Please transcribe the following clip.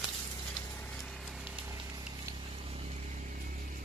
(no speech)